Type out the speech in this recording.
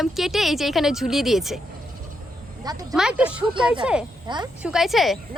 কেটে এই যে এখানে ঝুলিয়ে দিয়েছে। মা একটু শুকাইছে? হ্যাঁ? শুকাইছে?